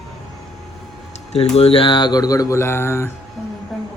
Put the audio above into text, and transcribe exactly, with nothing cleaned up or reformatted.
तिळगुळ घ्या, गोड गोड बोला.